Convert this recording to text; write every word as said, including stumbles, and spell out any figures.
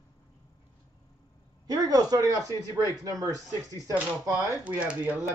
Here we go, starting off C N C break number sixty-seven oh five. We have the eleven.